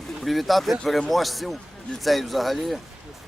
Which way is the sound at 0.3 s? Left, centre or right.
Centre.